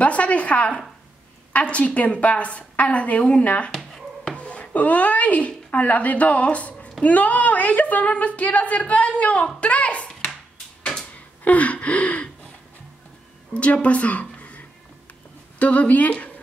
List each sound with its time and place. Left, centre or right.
0.0 s a woman's voice: left
9.6 s a sound: left
11.4 s gasp: left
13.5 s a woman's voice: left
15.6 s speech: left